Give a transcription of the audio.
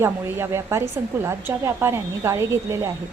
यामुळे या व्यापारी संकुलात ज्या व्यापाऱ्यांनी गाळे घेतलेले आहेत.